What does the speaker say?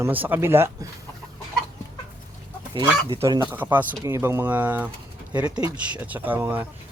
Naman sa kabila. Okay, dito rin nakakapasok yung ibang mga heritage at saka mga